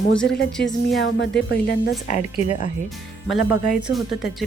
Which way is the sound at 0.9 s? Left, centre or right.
Left.